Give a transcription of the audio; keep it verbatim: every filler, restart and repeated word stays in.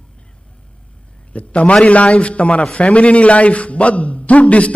એટલે તમારી લાઈફ, તમારા ફેમિલીની લાઈફ, બધું જ ડિસ્ટર્બ.